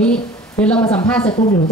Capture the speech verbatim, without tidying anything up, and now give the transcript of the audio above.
เดี๋ยวเรามาสัมภาษณ์เสร็จปุ๊บเดี๋ยวหนู